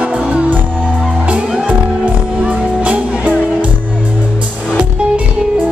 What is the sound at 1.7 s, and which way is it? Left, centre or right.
Music, right.